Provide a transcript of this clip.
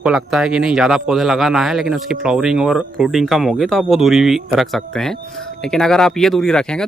आपको लगता है कि नहीं ज़्यादा पौधे लगाना है लेकिन उसकी फ्लावरिंग और फ्रूटिंग कम होगी तो आप वो दूरी भी रख सकते हैं। लेकिन अगर आप ये दूरी रखेंगे।